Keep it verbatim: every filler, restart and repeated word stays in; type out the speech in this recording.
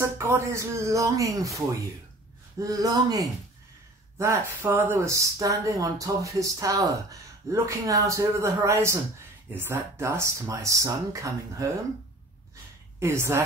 That God is longing for you, longing. That father was standing on top of his tower, looking out over the horizon. Is that dust my son coming home? Is that